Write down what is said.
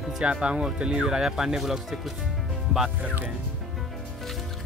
खिंचाता हूँ। और चलिए राजा पांडे ब्लॉग से कुछ बात करते हैं।